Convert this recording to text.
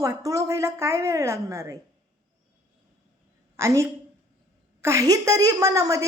वाटुळं व्हायला काय वेळ लागणार आहे? आणि काहीतरी मनामध्ये.